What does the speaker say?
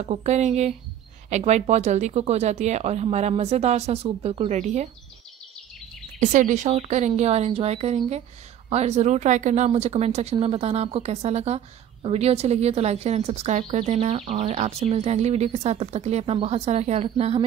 Cook करेंगे। Egg white बहुत जल्दी कुक हो जाती है और हमारा मज़ेदार सा सूप बिल्कुल रेडी है। इसे डिश आउट करेंगे और एंजॉय करेंगे। और ज़रूर ट्राई करना और मुझे कमेंट सेक्शन में बताना आपको कैसा लगा। वीडियो अच्छी लगी है तो like, share and subscribe कर देना। और आपसे मिलते हैं अगली वीडियो के साथ। तब तक के लिए अपना बहुत सारा ख्याल रखना। हमें।